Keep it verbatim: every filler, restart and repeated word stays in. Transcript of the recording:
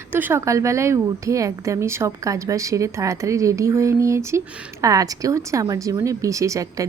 তো সকালবেলায় উঠে একদমই সব কাজবাজ সেরে তাড়াতাড়ি রেডি হয়ে নিয়েছি। আর আজকে হচ্ছে আমার জীবনে বিশেষ একটা।